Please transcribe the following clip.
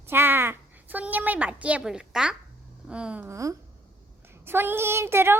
자, 손님을 맞이해볼까? 손님 들어.